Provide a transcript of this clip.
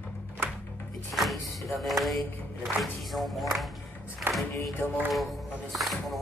Bêtise, c'est l'Amérique, la bêtise en moins. C'est comme une nuit d'amour, mais.